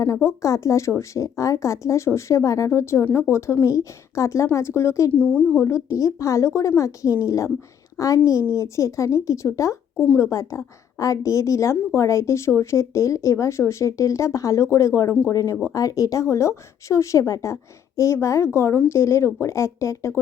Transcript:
বানাবো কাতলা সর্ষে। আর কাতলা সর্ষে বানানোর জন্য প্রথমেই কাতলা মাছগুলোকে নুন হলুদ দিয়ে ভালো করে মাখিয়ে নিলাম। আর নিয়ে নিয়েছি এখানে কিছুটা কুমড়ো পাতা। আর দিয়ে দিলাম কড়াইতে সর্ষের তেল। এবার সর্ষের তেলটা ভালো করে গরম করে নেব। আর এটা হলো সর্ষে বাটা। এইবার গরম তেলের ওপর একটা একটা করে।